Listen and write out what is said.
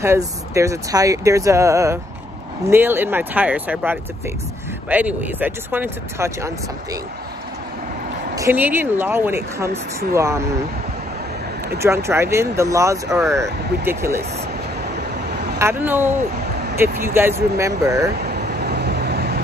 Because there's a nail in my tire, so I brought it to fix. But anyways, I just wanted to touch on something. Canadian law, when it comes to drunk driving, the laws are ridiculous. I don't know if you guys remember.